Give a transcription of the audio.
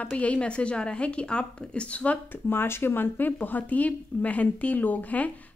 पे यही मैसेज आ रहा है कि आप इस वक्त मार्च के मंथ में बहुत ही मेहनती लोग हैं।